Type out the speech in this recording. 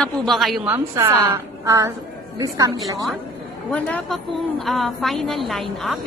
Na po ba kayo, ma'am, sa this coming election? Wala pa pong final lineup.